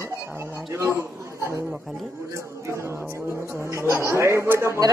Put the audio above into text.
ଆଉ ଲାଷ୍ଟରେ ମୁଇଁ ମଖାଲି। ଆଉ ଇନୁ ସେମାନେ।